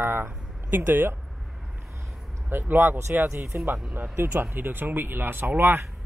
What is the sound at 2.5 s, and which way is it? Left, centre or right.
Speech, right.